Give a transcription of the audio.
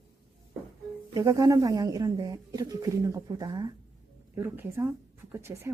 내가 가는 방향이 이런데 이렇게 그리는 것보다 이렇게 해서 붓끝을 세워.